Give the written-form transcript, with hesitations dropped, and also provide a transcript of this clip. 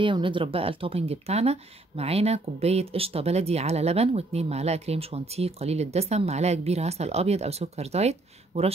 ونضرب بقى ال topping بتاعنا. معانا كوباية قشطه بلدي على لبن، و2 معلقه كريم شانتيه قليل الدسم، معلقه كبيرة عسل أبيض أو سكر diet، ورشه.